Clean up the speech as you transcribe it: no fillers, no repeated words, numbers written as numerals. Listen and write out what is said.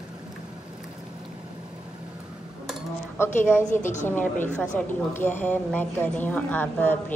Okay guys, ये देखिए मेरा ब्रेकफास्ट रेडी हो गया है। मैं कर रही हूँ अब।